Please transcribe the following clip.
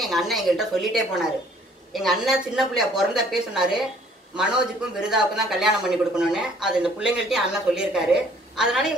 எங்கள் அண்ணன் எங்கள்கிட்ட சொல்லிட்டே போனார். எங்கள் அண்ணன் சின்ன பிள்ளையா பிறந்தப்பே சொன்னார், மனோஜுக்கும் விருதாவுக்கும் தான் கல்யாணம் பண்ணி கொடுக்கணும்னு. அது இந்த பிள்ளைங்கள்ட்டையும் அண்ணன் சொல்லியிருக்காரு. அதனால.